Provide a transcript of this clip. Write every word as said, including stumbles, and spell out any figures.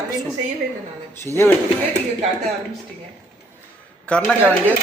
அது இன்னும் செய்யவே இல்லை நான். செய்யவே இல்லை. நீங்க காட்ட ஆரம்பிச்சிட்டீங்க. கருணக்கிழங்கு.